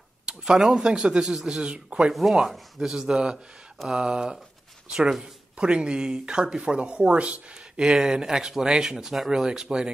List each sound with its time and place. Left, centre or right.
0.3 s speech: centre
2.1 s speech: centre; by 7.9 s right
7.9 s speech: centre